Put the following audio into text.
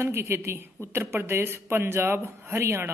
की खेती उत्तर प्रदेश, पंजाब, हरियाणा।